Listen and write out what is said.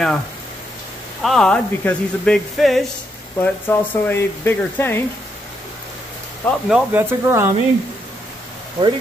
Odd because he's a big fish, but it's also a bigger tank. Oh, nope, that's a gourami. Where'd he